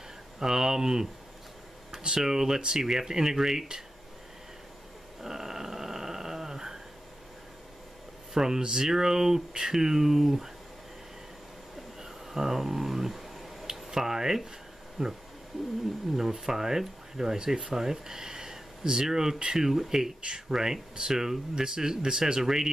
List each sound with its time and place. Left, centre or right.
0.4 s speech: centre
5.2 s a sound: centre
8.4 s speech: right
12.0 s finger snapping: centre
13.8 s speech: centre
16.2 s speech: centre
20.2 s speech: right
20.5 s speech: centre